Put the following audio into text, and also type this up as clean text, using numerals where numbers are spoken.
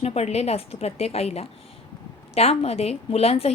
पडलेला असतो प्रत्येक आईला, त्यामध्ये मुलांचंही.